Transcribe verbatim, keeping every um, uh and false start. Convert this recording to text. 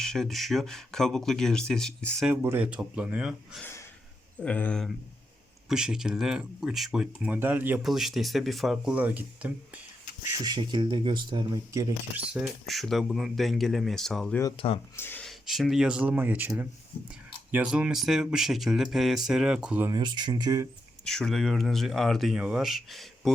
Aşağı düşüyor. Kabuklu gelirse ise buraya toplanıyor. Ee, bu şekilde üç boyutlu model. Yapılışta ise bir farklılığa gittim. Şu şekilde göstermek gerekirse şu da bunu dengelemeye sağlıyor. Tamam. Şimdi yazılıma geçelim. Yazılım ise bu şekilde P Y S R kullanıyoruz. Çünkü şurada gördüğünüz bir Arduino var. Bu